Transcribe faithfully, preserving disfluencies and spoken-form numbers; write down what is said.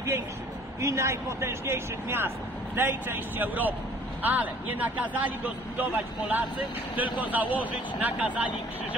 Największych i najpotężniejszych miast w tej części Europy. Ale nie nakazali go zbudować Polacy, tylko założyć nakazali Krzyżacy.